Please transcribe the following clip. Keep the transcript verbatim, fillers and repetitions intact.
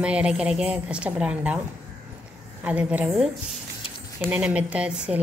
இடைக்கிடைக்க கஷ்டப்பட வேண்டாம். அது பிறகு என்னென்ன மெத்தட்ஸ்.